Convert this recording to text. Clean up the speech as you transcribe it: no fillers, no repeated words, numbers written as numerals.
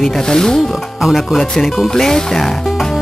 Invitata a lungo, a una colazione completa.